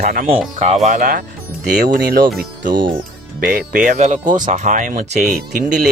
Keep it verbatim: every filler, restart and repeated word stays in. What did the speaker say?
ధనము కావాలా? దేవునిలో విత్తు. బే- పేదలకు సహాయము చేయి. తిండి.